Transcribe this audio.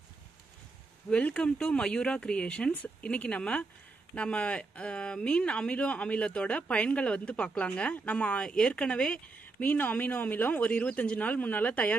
Welcome to Mayura creations. இன்னைக்கு நம்ம மீன் amino அமிலத்தோட பயன்களை வந்து பார்க்கலாங்க. நம்ம ஏற்கனவே மீன் அமினோ அமிலம் ஒரு 25 நாள் முன்னால் தயார்.